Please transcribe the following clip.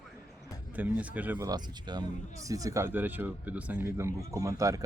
Ти мені скажи, будь ласка, там всі цікаві, до речі, під останнім відео був коментар.